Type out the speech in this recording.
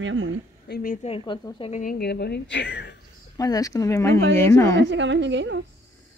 Minha mãe. Imita enquanto não chega ninguém, depois a gente. Mas acho que não vem mais ninguém, não. Não vai chegar mais ninguém, não.